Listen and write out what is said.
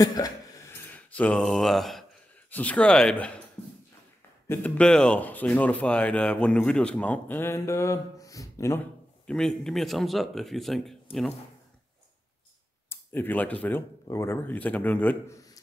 So subscribe, hit the bell so you're notified when new videos come out, and you know, give me a thumbs up if you think, you know, if you like this video or whatever, you think I'm doing good.